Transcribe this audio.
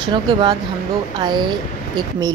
दर्शनों के बाद हम लोग आए एक मेले।